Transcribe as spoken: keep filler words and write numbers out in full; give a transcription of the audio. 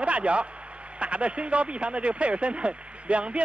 个大脚，打的身高臂长的这个佩尔森呢，两边。